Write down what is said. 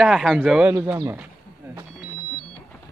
حمزة والو زعما.